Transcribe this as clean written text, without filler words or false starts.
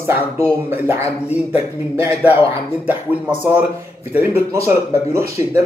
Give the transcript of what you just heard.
عندهم، اللي عاملين تكميم معده أو عاملين تحويل مسار، فيتامين ب 12 ما بيروحش الدم.